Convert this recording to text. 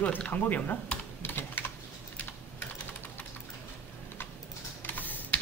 이거 어떻게 방법이 없나? 이렇게.